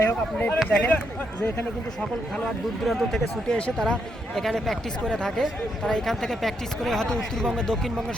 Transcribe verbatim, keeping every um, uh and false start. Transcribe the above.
যাই হোক, আপনি একটু দেখেন যে এখানে কিন্তু সকল খেলোয়াড় দূর দূরান্ত থেকে ছুটে এসে তারা এখানে প্র্যাকটিস করে থাকে। তারা এখান থেকে প্র্যাকটিস করে হয়তো উত্তরবঙ্গে, দক্ষিণবঙ্গের।